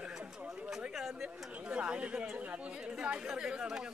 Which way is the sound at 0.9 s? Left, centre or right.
Centre.